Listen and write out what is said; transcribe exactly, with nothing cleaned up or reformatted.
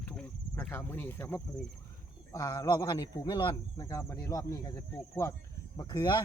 ถุงนะครับมื้อนี้จะมาปลูก อ่ารอบว่าคันนี้ปลูกเมลอนนะครับวันนี้รอบนี้ก็จะปลูกพวกมะเขือ